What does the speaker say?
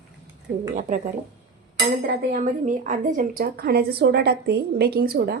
या प्रकारे. त्यानंतर आता यामध्ये मी अर्धा चमचा खाण्याचा सोडा टाकते, बेकिंग सोडा.